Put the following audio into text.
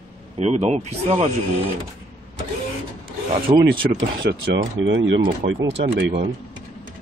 여기 너무 비싸가지고. 아, 좋은 위치로 떨어졌죠. 이건 뭐 거의 공짜인데 이건.